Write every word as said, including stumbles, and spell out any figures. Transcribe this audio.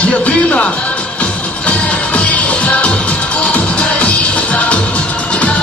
Єдина.